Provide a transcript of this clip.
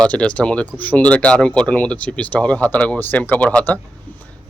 আছে ড্রেসটার মধ্যে। খুব সুন্দর একটা আরং কটনের মধ্যে থ্রি পিসটা হবে। হাতাটা সেম কাপড় হাতা।